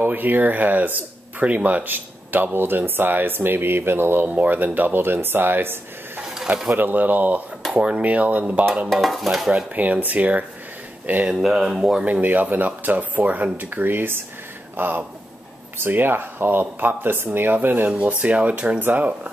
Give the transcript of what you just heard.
Here has pretty much doubled in size, maybe even a little more than doubled in size. I put a little cornmeal in the bottom of my bread pans here, and I'm warming the oven up to 400 degrees. So yeah, I'll pop this in the oven and we'll see how it turns out.